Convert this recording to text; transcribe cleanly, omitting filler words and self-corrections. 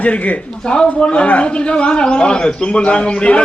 இருக்கு. சாவு போடல வாங்க, துன்பம் தாங்க முடியல.